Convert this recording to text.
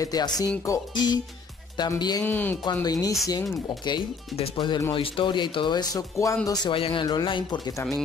GTA 5 y también cuando inicien, ok, después del modo historia y todo eso, cuando se vayan al online, porque también.